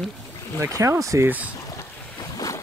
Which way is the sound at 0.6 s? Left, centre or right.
Right.